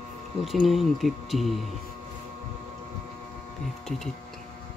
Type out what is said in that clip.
49, 50. 50.